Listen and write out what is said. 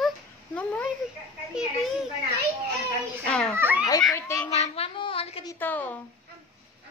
No more. Oh. Ay, birthday mama mo. Halika dito.